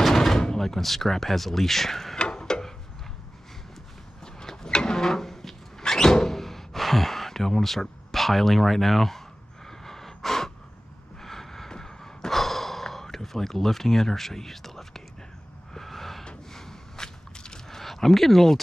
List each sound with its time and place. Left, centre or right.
0.0 s speech: centre
2.1 s a sound: left
4.4 s a sound: centre
5.8 s thunk: centre
9.7 s gasp: centre
16.5 s walk: centre